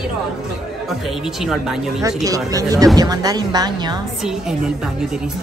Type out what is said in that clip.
Ok, vicino al bagno, Vinci, ricordatelo. Quindi dobbiamo andare in bagno? Sì, è nel bagno del ristorante.